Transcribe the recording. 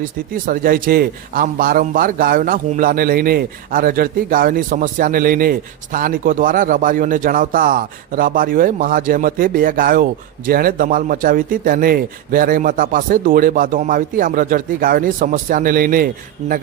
પરિસ્થિતિ સર્જાઈ છે. આમ વારંવાર ગાયોના હુમલાને લઈને, આ રઝળતી ગાયોની સમસ્યાને લઈને સ્થાનિકો દ્વારા રબારીઓને જણાવતા રબારીઓએ મહાજહેમતે બે ગાયો જેણે ધમાલ મચાવી હતી તેને વેરાઈ માતા પાસે દોરડે બાંધવામાં આવી હતી. આમ રઝળતી ગાયોની સમસ્યાને લઈને નગર